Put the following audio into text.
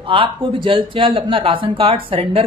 आपको भी जल्द से जल्द अपना ration card surrender.